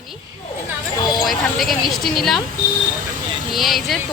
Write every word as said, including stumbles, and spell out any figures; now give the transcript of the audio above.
তো এখান থেকে মিষ্টি নিলাম, নিয়ে এই যে।